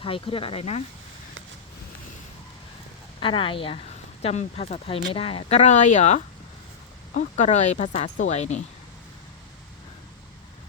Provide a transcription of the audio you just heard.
ไทยเขาเรียกอะไรนะ อะไรอ่ะจำภาษาไทยไม่ได้อะกระเรยเหรอ อ๋อกระเรยภาษาสวยนี่